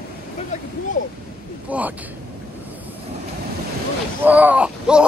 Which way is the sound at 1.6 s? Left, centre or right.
Centre.